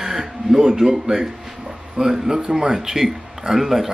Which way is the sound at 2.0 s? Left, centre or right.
Centre.